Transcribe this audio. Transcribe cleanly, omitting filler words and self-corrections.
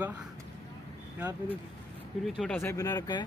यहाँ पे तो फिर भी छोटा सा बना रखा है।